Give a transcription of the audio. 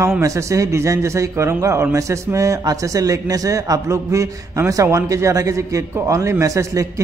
हूँ, मैसेज से ही डिजाइन जैसा ही करूँगा। और मैसेज में अच्छे से लिखने से आप लोग भी हमेशा 1 kg आधा kg cake को ओनली मैसेज लिख के।